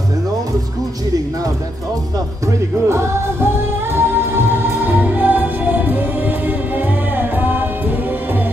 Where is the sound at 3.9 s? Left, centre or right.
Right.